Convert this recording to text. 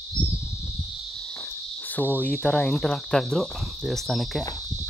So ಈ ಥರ enter ಆಗ್ತಾಯಿದ್ರು ದೇವಸ್ಥಾನಕ್ಕೆ.